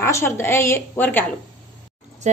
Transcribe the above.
10 دقايق وارجع لكم. زي.